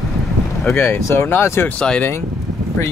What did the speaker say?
Okay, so not too exciting.